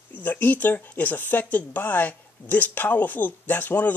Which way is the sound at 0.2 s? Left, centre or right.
Left.